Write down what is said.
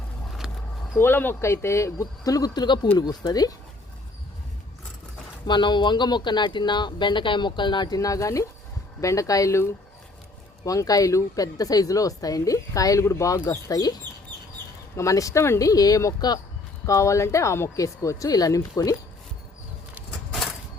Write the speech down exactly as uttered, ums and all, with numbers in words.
పూల మొక్క అయితే గుత్తులు గుత్తులుగా పూలు పూస్తుంది. మనం వంగ మొక్క నాటినా, బెండకాయ మొక్కలు నాటినా కానీ బెండకాయలు, వంకాయలు పెద్ద సైజులో వస్తాయండి. కాయలు కూడా బాగా వస్తాయి. మన ఇష్టం అండి, ఏ మొక్క కావాలంటే ఆ మొక్క వేసుకోవచ్చు ఇలా నింపుకొని.